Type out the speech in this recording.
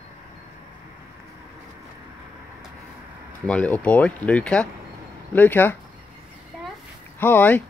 My little boy, Luca. Luca. Yeah? Hi.